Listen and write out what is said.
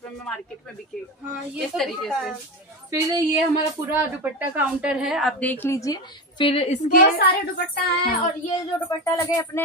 में मार्केट में बिकेगा। हाँ, ये इस तरीके से। फिर ये हमारा पूरा दुपट्टा काउंटर है, आप देख लीजिए। फिर इसके बहुत सारे दुपट्टा हैं। और ये जो दुपट्टा लगे अपने।